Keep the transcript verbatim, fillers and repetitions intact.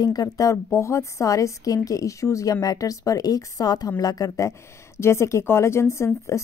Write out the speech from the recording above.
करता है और बहुत सारे स्किन के इश्यूज़ या मैटर्स पर एक साथ हमला करता है, जैसे कि कोलेजन।